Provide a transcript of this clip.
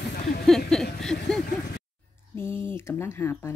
นี่กำลังหาปลา